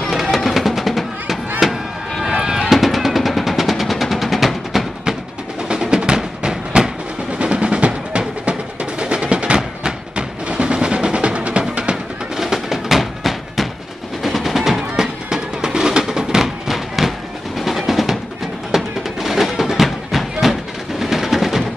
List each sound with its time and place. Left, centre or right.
0.1 s music: centre
2.3 s a sound: centre
2.8 s music: centre
5.6 s music: centre
7.3 s drum: right
9.0 s train: right
11.7 s music: right
12.4 s a sound: centre
14.2 s music: centre
15.2 s music: centre
17.6 s train: centre
18.8 s music: centre
21.0 s a sound: centre